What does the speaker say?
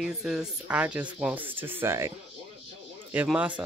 Jesus, I just wants to say, if my son